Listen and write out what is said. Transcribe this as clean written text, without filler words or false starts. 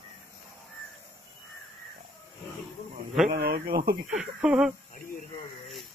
നോക്ക് നോക്ക്.